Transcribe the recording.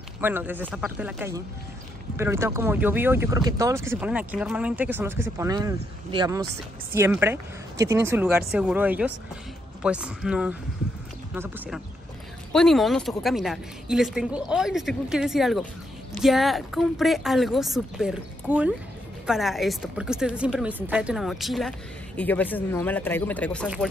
Bueno, desde esta parte de la calle. Pero ahorita como llovió, yo creo que todos los que se ponen aquí normalmente, que son los que se ponen, digamos, siempre, que tienen su lugar seguro ellos, pues no se pusieron. Pues ni modo, nos tocó caminar. Y les tengo que decir algo. Ya compré algo súper cool para esto, porque ustedes siempre me dicen, tráete una mochila, y yo a veces no me la traigo, me traigo estas bolsas.